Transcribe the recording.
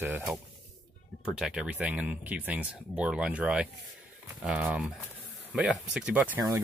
To help protect everything and keep things borderline dry. But yeah, 60 bucks, can't really